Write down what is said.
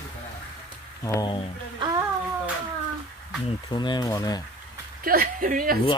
ああ。うん、去年はね。去年皆うわ。